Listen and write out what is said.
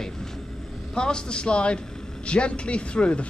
Pass the slide gently through the